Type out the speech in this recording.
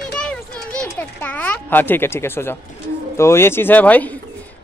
हाँ ठीक है, ठीक है, सो जाओ। तो ये चीज़ है भाई।